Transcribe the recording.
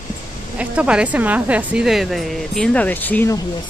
Esto parece más de así de tienda de chinos y eso.